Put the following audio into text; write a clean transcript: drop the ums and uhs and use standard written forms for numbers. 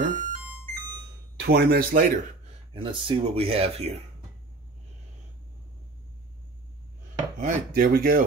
20 minutes later, and let's see what we have here. All right, there we go.